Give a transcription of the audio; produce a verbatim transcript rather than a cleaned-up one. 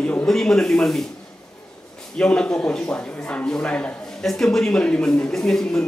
Yow mbër yi mën a limal nii, yow nag bokkoo ci quoi. Yow instant bi yow laay laaj, est-ce que mbër yi mën a limal nii, gis nga ci mbër?